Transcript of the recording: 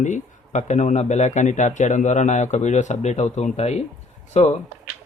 పక్కనే ఉన్న బెల్ ఐకాన్ని ట్యాప్ చేయడం ద్వారా నా యొక్క వీడియోస్ అప్డేట్ అవుతూ ఉంటాయి. సో.